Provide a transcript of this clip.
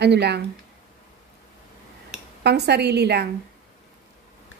Ano lang, pang sarili lang.